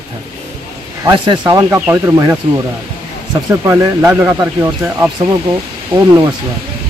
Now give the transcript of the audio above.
आज से सावन का पवित्र महीना शुरू हो रहा है। सबसे पहले लाइव लगातार की ओर से आप सबों को ओम नमः शिवाय।